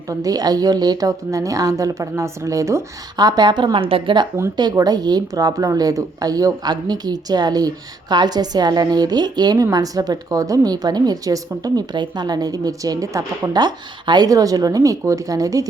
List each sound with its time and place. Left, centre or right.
0.1 s a woman's voice: right
3.2 s a woman's voice: right
4.7 s a woman's voice: right
13.5 s a woman's voice: right